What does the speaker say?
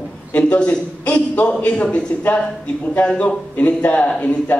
Entonces, esto es lo que se está disputando en esta